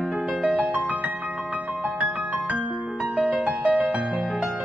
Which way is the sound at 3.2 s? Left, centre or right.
Centre.